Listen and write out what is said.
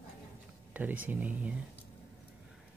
Dari sini ya.